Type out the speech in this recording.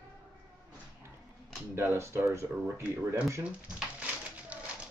Dallas Stars rookie redemption.